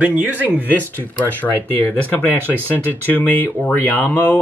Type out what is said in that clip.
Been using this toothbrush right there. This company actually sent it to me, Oraimo.